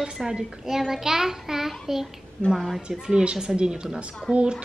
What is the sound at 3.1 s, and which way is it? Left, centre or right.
Speech, centre.